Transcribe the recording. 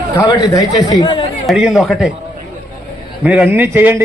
కాబట్టి దయచేసి అడిగింది ఒకటే, మీరు అన్నీ చేయండి.